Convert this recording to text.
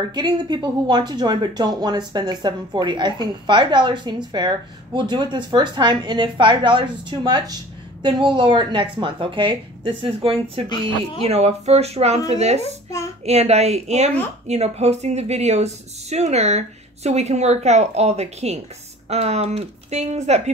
Getting the people who want to join but don't want to spend the $7.40. I think $5 seems fair. We'll do it this first time, and if $5 is too much, then we'll lower it next month, okay? This is going to be, you know, a first round for this, and I am, you know, posting the videos sooner so we can work out all the kinks. Things that people